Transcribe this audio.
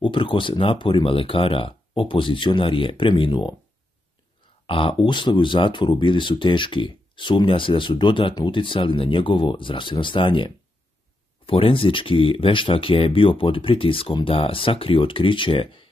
Uprkos naporima lekara, opozicionar je preminuo. A uslovi u zatvoru bili su teški, sumnja se da su dodatno uticali na njegovo zdravstveno stanje. Forenzički veštak je bio pod pritiskom da sakrije otkriće.